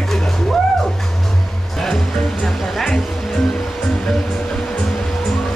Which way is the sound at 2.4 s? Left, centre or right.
Centre.